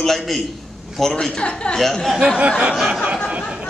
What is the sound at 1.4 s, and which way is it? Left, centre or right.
Speech, left.